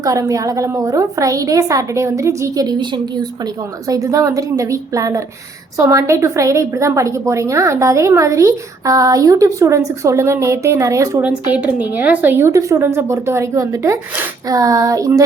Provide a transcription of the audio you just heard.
காரம் வியாழக்கிழமை வரும். ஃப்ரைடே, சாட்டர்டே வந்துட்டு ஜிகே ரிவிஷனுக்கு யூஸ் பண்ணிக்கோங்க. ஸோ இதுதான் வந்துட்டு இந்த week planner. So Monday to Friday இப்படி தான் படிக்க போகிறீங்க. அண்ட் அதே மாதிரி யூடியூப் ஸ்டூடெண்ட்ஸுக்கு சொல்லுங்கள். நேற்றே நிறைய ஸ்டூடெண்ட்ஸ் கேட்டிருந்தீங்க. ஸோ யூடியூப் ஸ்டூடெண்ட்ஸை பொறுத்த வரைக்கும் வந்துட்டு இந்த